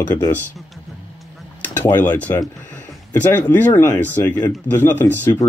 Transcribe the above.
Look at this Twilight set. These are nice. Like, there's nothing super